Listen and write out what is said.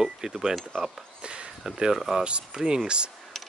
It went up. And there are springs.